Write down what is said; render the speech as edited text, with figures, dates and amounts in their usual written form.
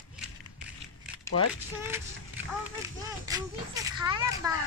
What? Over there, in this calabash.